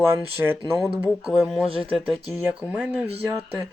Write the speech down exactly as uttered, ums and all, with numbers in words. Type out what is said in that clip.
Планшет, ноутбук ви можете такий, як у мене, взяти.